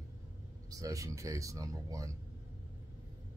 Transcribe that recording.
Session case number 1.